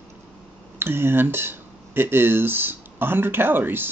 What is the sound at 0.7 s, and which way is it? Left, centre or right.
Speech, right.